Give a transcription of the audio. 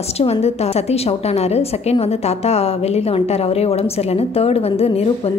First வந்து Satish out ஆனார். Second வந்து தாத்தா வெளியில் வந்துட்டார், அவரே உடம்பு சரியில்லைன்னு. தேர்டு வந்து நிரூப் வந்து.